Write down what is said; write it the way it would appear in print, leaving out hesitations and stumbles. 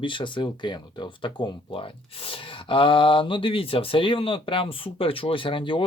Більше сил кинути, от в такому плані. Ну, дивіться, все рівно прям супер чогось грандіозного.